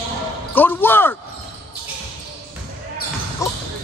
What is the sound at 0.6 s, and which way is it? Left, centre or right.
Speech, centre.